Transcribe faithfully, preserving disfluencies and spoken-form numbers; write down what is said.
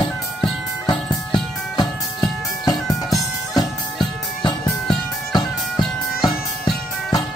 (no speech)